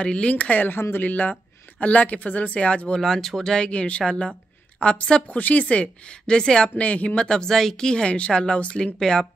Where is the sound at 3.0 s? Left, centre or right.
Centre.